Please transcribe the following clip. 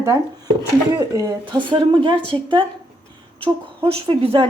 Neden? Çünkü tasarımı gerçekten çok hoş ve güzel.